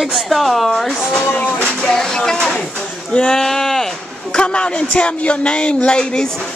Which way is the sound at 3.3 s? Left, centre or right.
Centre.